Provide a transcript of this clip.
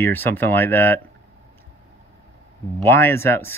Or something like that. Why is that